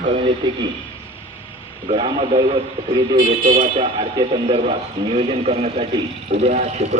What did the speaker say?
कळवण्यात येते की ग्रामदैवत श्रीदेव वेतोबाच्या आरती संदर्भात नियोजन करण्यासाठी उद्या शुक्रवार.